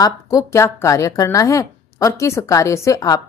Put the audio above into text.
आपको क्या कार्य करना है और किस कार्य से आप।